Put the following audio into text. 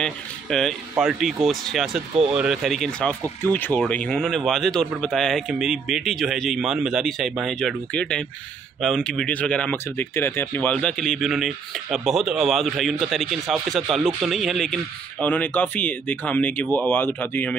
Party को, सियासत को और तहरीक इंसाफ को क्यों छोड़ रही हूँ। उन्होंने वाज़ेह तौर पर बताया है कि मेरी बेटी जो है, जो ईमान मज़ारी साहिबा हैं, जो एडवोकेट हैं, उनकी वीडियोस वगैरह हम अक्सर देखते रहते हैं। अपनी वालदा के लिए भी उन्होंने बहुत आवाज़ उठाई। उनका तहरीक इंसाफ के साथ ताल्लुक़ तो नहीं है, लेकिन उन्होंने काफ़ी देखा हमने कि वो आवाज़ उठाती हुई हमें।